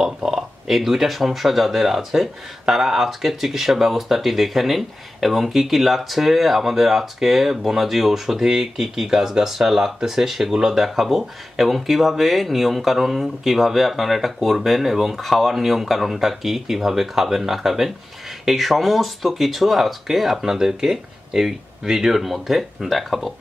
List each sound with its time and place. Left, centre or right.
0.0 s speech: centre